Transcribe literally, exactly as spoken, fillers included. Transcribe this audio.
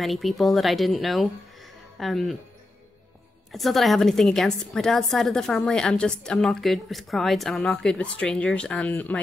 Many people that I didn't know. Um, it's not that I have anything against my dad's side of the family, I'm just, I'm not good with crowds and I'm not good with strangers, and my